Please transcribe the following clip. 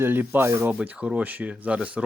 Ліпай робить хороші зараз.